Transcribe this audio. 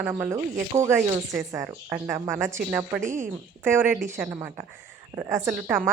నానమ్మలు ఎక్కువగా యూజ్ చేశారు. అండ్ మన చిన్నప్పటి ఫేవరెట్ డిష్ అన్నమాట. అసలు.